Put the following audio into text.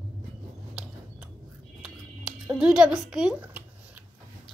দুইটা বিস্কিট।